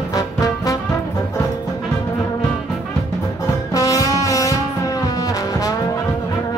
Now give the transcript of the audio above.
(no speech)